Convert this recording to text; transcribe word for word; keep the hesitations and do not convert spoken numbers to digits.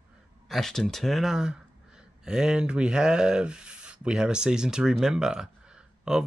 Ashton Turner, and we have we have a season to remember of